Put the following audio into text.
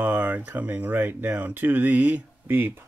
Coming right down to the beep.